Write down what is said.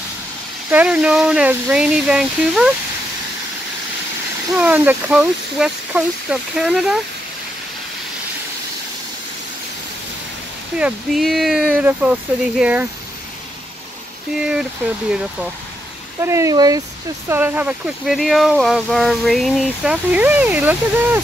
Better known as Rainy Vancouver. On the coast, west coast of Canada. We have beautiful city here. Beautiful, beautiful. But anyways, just thought I'd have a quick video of our rainy stuff. Hey, look at this.